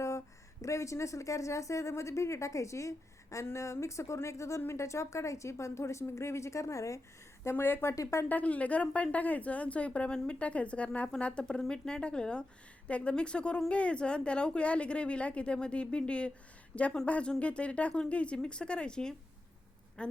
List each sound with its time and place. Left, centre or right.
0.6 s a woman's voice: left
3.4 s a woman's voice: left
7.5 s speech: left
8.3 s a woman's voice: left